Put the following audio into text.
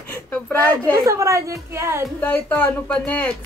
Sa project. Ito sa project yan. Ito, ano pa next?